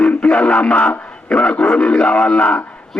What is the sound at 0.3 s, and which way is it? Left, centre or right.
A man's voice, centre.